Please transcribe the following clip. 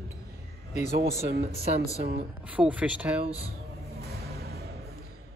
These awesome Samsung full fishtails.